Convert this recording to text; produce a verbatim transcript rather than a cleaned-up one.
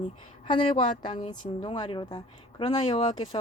하늘과 땅이 진동하리로다. 그러나 여호와께서.